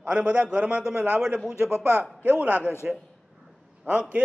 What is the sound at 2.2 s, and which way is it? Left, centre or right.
Speech, right.